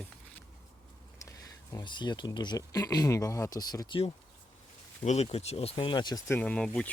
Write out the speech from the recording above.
Ось є тут дуже багато сортів. Основна частина, мабуть,